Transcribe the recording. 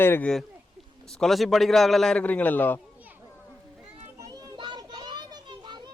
இருக்கு. ஸ்காலர்ஷிப் படிக்கிறாங்களெல்லாம் இருக்கிறீங்களோ?